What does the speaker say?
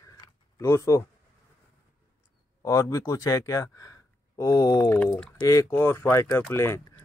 दोस्तों और भी कुछ है क्या? ओ, एक और फाइटर प्लेन।